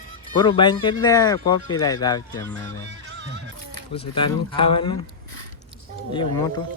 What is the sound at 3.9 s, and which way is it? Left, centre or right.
Speech, centre.